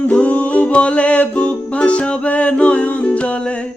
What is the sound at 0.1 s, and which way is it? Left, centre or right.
Music, left.